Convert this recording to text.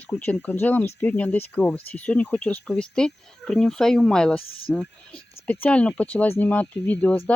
Кульченко Анжела, з півдня Одеської області. Сьогодні хочу розповісти про німфею Майлас. Спеціально почала знімати відео.